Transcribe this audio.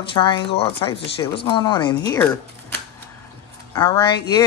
Triangle, all types of shit. What's going on in here? All right, yeah.